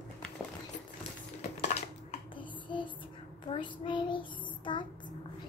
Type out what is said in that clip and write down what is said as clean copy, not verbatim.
This is rosemary starts.